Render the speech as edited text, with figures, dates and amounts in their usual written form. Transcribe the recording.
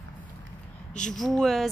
Je vous